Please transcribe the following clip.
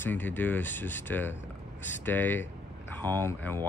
Thing to do is just to stay home and watch.